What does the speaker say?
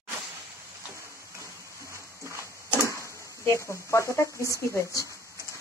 দেখুন কতটা ক্রিস্পি হয়েছে।